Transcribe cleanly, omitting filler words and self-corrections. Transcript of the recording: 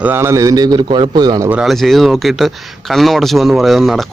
അതാണല്ലോ ഇതിന്റെയൊക്കെ ഒരു കുഴപ്പം. ഇതാണ്, ഒരാൾ ചെയ്ത് നോക്കിയിട്ട് കണ്ണുടച്ച് വന്ന് പറയുന്നത് നടക്കും.